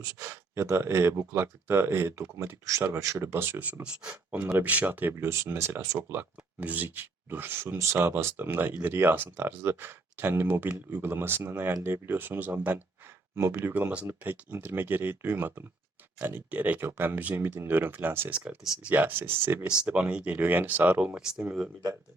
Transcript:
Ya da bu kulaklıkta dokunmatik tuşlar var. Şöyle basıyorsunuz. Onlara bir şey atayabiliyorsunuz. Mesela sol kulaklık müzik dursun, sağa bastığımda ileriye alsın tarzı kendi mobil uygulamasından ayarlayabiliyorsunuz. Ama ben mobil uygulamasını pek indirme gereği duymadım. Yani gerek yok. Ben müziğimi dinliyorum filan, ses kalitesi. Ya ses seviyesi de bana iyi geliyor. Yani sağır olmak istemiyorum ileride.